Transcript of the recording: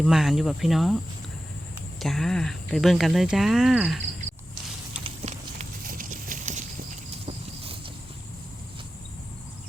หมานอยู่บ่พี่น้อง จ้า ไปเบิ่งกันเลยจ้า